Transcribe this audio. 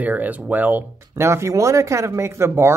there as well. Now, if you want to kind of make the bar